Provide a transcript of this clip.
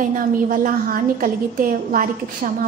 మీ వల్ల హాని కలిగితే వారికి క్షమాపణ.